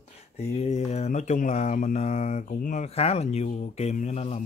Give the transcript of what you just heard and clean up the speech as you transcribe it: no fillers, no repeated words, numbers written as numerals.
Thì nói chung là mình cũng khá là nhiều kìm cho nên là.